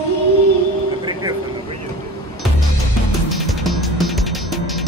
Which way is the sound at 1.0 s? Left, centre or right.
Centre.